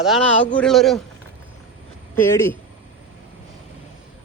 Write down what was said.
അതാണ് ആ കൂടിയുള്ളൊരു പേടി.